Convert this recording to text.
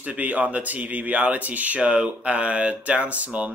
To be on the TV reality show Dance Mom.